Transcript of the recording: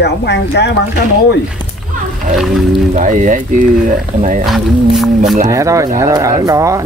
Không ăn cá bằng cá nuôi. Ừ, vậy đấy chứ cái này ăn cũng mình làm. Nhẹ thôi, nhẹ thôi, ở đó.